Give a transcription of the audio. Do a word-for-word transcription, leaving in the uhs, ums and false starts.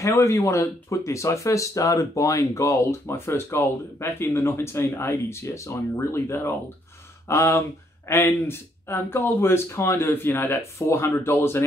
However you want to put this, I first started buying gold, my first gold, back in the nineteen eighties. Yes, I'm really that old. Um, and um, gold was kind of, you know, that four hundred dollars an